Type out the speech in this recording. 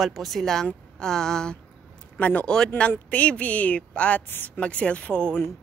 Po silang manood ng TV at mag-cellphone.